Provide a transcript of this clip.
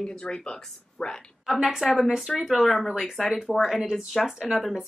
Jenkins Reid books read. Up next, I have a mystery thriller I'm really excited for, and it is Just Another Miss